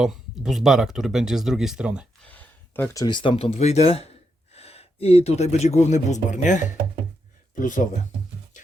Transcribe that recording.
Busbara, który będzie z drugiej strony. Tak, czyli stamtąd wyjdę i tutaj będzie główny busbar, nie? Plusowy.